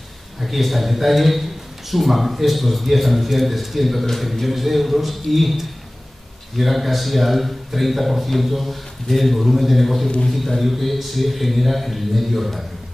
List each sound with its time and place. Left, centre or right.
0.4 s a man's voice: centre